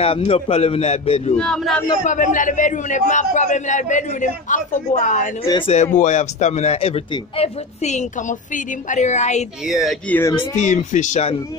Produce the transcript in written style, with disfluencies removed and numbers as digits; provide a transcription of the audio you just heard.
Have no problem in that bedroom. No, I have no problem in the bedroom. If I have problem in the bedroom, them have to go on. So you say boy have stamina, everything. Everything. Come on, feed him body right. Yeah, give him steam fish and.